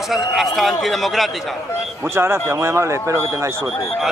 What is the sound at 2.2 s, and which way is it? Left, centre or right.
Speech, right.